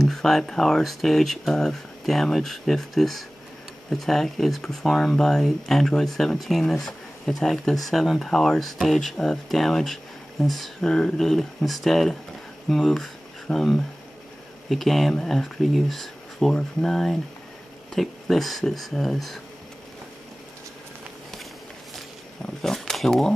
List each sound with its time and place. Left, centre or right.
0.0 s speech: centre
22.6 s speech: centre